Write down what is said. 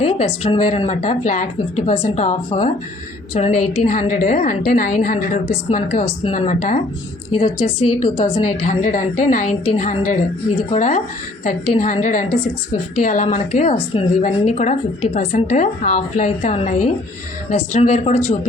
Western wear అనమాట. Flat 50% of. చూడండి, 1800 అంటే 900 రూపీస్కి మనకి వస్తుందన్నమాట. ఇది వచ్చేసి 2800 అంటే 1900. ఇది కూడా 1300 అంటే 650 అలా మనకి వస్తుంది. ఇవన్నీ కూడా 50% ఆఫ్లో అయితే ఉన్నాయి. వెస్ట్రన్ వేర్ కూడా చూపి.